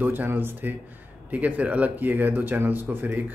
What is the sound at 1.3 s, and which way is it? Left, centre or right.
Speech, right.